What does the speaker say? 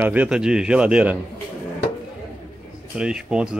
Gaveta de geladeira. Três pontos.